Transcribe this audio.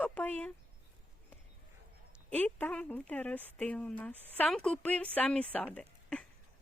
Копає. І там буде рости у нас. Сам купив, сам і саде.